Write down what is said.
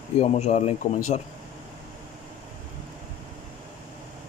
Y vamos a darle en comenzar.